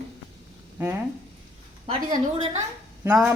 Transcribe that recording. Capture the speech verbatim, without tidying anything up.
হ্যাঁ। বাড়ি জানি উড়ে না। না।